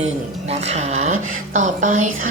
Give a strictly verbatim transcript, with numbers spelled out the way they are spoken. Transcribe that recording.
หนึ่ง นะคะ ต่อไปค่ะ